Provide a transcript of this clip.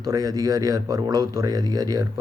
துறை அதிகாரியாக இருப்பார், உளவுத்துறை அதிகாரியாக இருப்பார்.